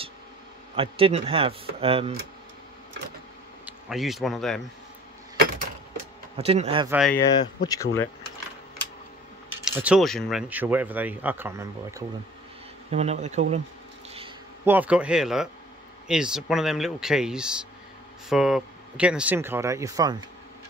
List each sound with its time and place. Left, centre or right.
0.7 s speech: right
3.6 s speech: centre
6.3 s speech: right
6.9 s speech: centre
7.3 s speech: centre
9.7 s speech: centre
12.9 s speech: right
14.6 s speech: centre